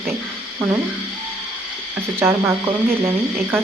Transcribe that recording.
म्हणून असं चार भाग करून घेतले आणि एका.